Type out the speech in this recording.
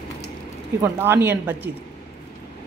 ఇదిగోండి ఆనియన్ బజ్జీది.